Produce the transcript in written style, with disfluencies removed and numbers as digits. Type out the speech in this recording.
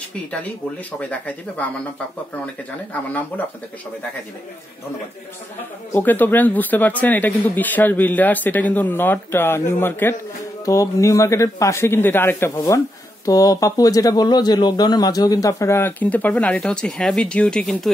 Italy বললে সবাই দেখাই দিবে, বা আমার নাম পাপ্পু, আপনারা অনেকে জানেন, আমার নাম বলে আপনাদেরকে সবাই দেখাই দিবে। ধন্যবাদ। ওকে, তো ফ্রেন্ডস বুঝতে পারছেন, এটা কিন্তু বিশ্বাস বিল্ডার্স, এটা কিন্তু not new market. তো নিউ মার্কেটের পাশে কিন্তু এটা আরেকটা ভবন। তো পাপ্পু যেটা বললো যে লকডাউনের মাঝেও কিন্তু আপনারা কিনতে পারবেন। আর এটা হচ্ছে হেভি ডিউটি কিন্তু।